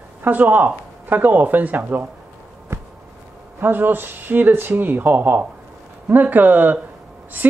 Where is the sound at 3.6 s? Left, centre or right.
Right.